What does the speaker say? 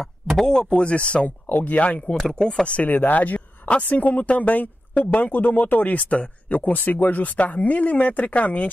Boa posição ao guiar, encontro com facilidade, assim como também o banco do motorista. Eu consigo ajustar milimetricamente.